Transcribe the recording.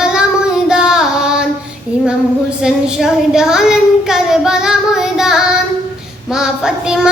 ময়দান। ইমাম হুসেন শহীদ হলেন কারবালা ময়দান। মা ফাতিমা।